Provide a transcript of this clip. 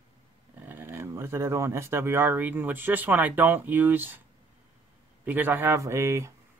And what is that other one? SWR reading, which this one I don't use because I have a